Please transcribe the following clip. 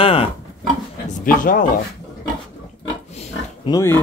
А, сбежала. Ну и